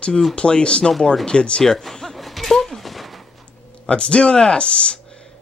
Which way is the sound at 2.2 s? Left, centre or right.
Centre.